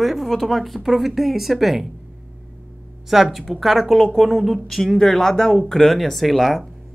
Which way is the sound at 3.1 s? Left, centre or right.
Centre.